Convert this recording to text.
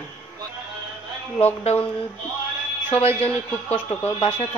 Lockdown সবার জন্য খুব কষ্টকর। বাসায়।